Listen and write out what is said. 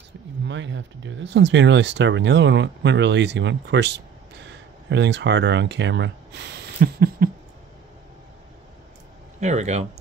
So you might have to do this one's being really stubborn. The other one went real easy. Of course, everything's harder on camera. There we go.